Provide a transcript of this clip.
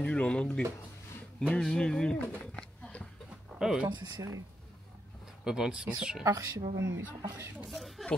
Nul en anglais. Nul, nul, nul. Ah ouais. Putain, c'est serré. Bah, par contre, ils sont Ils sont archi pas connus, ils sont archi pas.